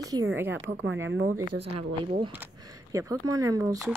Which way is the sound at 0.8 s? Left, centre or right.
Right.